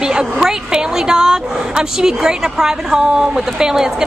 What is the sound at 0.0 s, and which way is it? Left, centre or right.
A woman's voice, centre.